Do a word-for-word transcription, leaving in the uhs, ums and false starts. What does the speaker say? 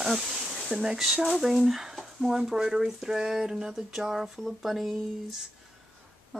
Up the next shelving, more embroidery thread, another jar full of bunnies.